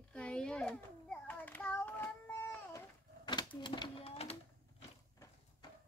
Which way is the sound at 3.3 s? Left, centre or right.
Centre.